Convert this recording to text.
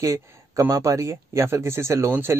के कमा पा रही है या फिर किसी से लोन से।